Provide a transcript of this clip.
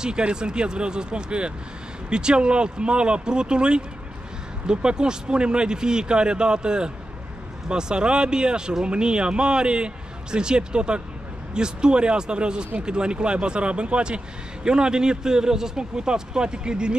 Cei care sunteți, vreau să spun că pe celălalt mal a Prutului, după cum spunem noi de fiecare dată, Basarabia și România Mare, și se începe tot istoria asta, vreau să spun că de la Nicolae Basarab încoace. Eu n-am venit, vreau să spun că uitați, cu toate că de